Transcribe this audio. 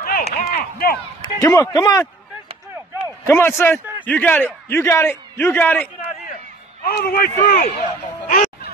No. Come on, come on. Come on, son. You got it. You got it. You got it. All the way through.